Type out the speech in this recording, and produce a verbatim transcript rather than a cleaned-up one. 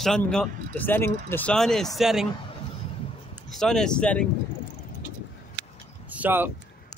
Sun go, the setting, the sun is setting. The sun is setting. So.